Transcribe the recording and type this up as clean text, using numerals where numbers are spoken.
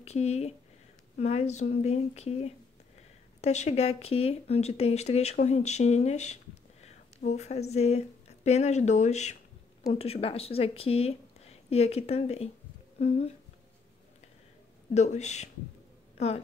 Aqui, mais um bem aqui, até chegar aqui onde tem as três correntinhas. Vou fazer apenas dois pontos baixos aqui e aqui também. 1, 2. Olha.